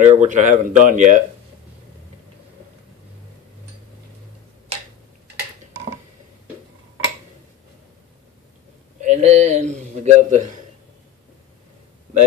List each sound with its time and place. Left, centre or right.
0.1 s a man's voice: right
9.0 s a man's voice: right